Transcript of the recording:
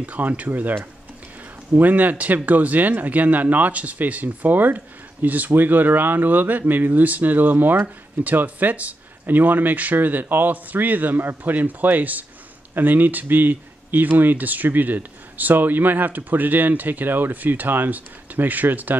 Contour there. When that tip goes in, again, that notch is facing forward. You just wiggle it around a little bit, maybe loosen it a little more until it fits. And you want to make sure that all three of them are put in place and they need to be evenly distributed. So you might have to put it in, take it out a few times to make sure it's done.